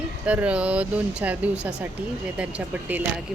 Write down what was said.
तर 2-4 दिवसासाठी वेदांच्या बड्डेला.